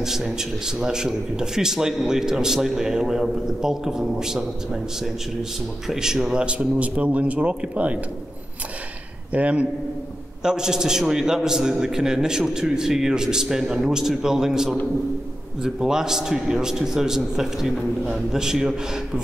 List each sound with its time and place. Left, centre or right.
0.0 s a man's voice: centre
5.9 s a man's voice: centre
9.3 s a man's voice: centre
10.4 s a man's voice: centre